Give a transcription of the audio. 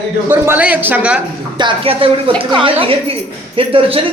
बरं, मला एक सांगा, टाकी आता एवढी बसली, हे दर्शनी.